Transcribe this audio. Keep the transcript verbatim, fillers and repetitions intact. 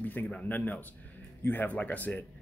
Be thinking about nothing else. You have, like I said,